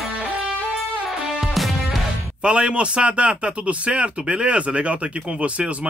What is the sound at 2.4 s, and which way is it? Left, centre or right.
A man's voice, right.